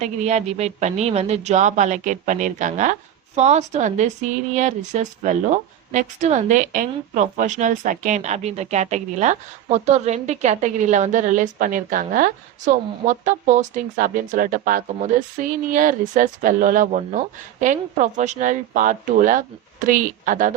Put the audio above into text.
கேட்டகரியாக divide பண்ணி வந்து job allocate பண்ணியிருக்காங்க. ஃபர்ஸ்ட் வந்து senior research fellow, next வந்து young professional second அப்படின்ற கேட்டகரியில் மொத்தம் ரெண்டு கேட்டகரியில் வந்து ரிலீஸ் பண்ணியிருக்காங்க. ஸோ மொத்த போஸ்டிங்ஸ் அப்படின்னு சொல்லிட்டு பார்க்கும்போது சீனியர் ரிசர்ச் ஃபெல்லோவில் ஒன்றும், young professional part டூவில் த்ரீ, அதாவது.